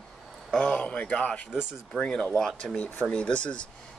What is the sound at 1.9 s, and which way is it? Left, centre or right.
Speech, centre.